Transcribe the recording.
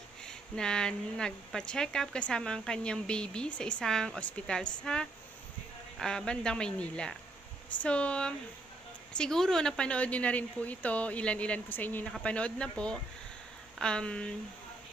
Na nagpa-check up kasama ang kanyang baby sa isang ospital sa bandang Maynila. So, siguro napanood nyo na rin po ito. Ilan-ilan po sa inyo yung nakapanood na po.